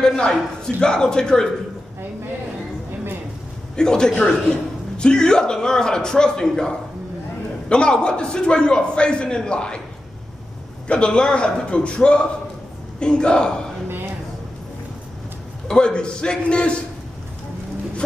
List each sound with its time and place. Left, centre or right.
0.0 s a man's voice: centre
3.7 s a man's voice: centre
7.7 s a man's voice: centre
10.9 s a man's voice: centre
15.7 s a man's voice: centre